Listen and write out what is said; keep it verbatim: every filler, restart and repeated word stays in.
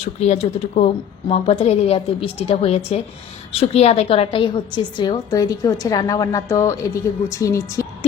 শুক্রিয়া, যতটুকু মগবাজার এরিয়াতে বৃষ্টিটা হয়েছে, শুক্রিয়া আদায় করাটাই হচ্ছে শ্রেয়। তো এদিকে হচ্ছে রান্নাবান্না তো এদিকে গুছিয়ে নিচ্ছি।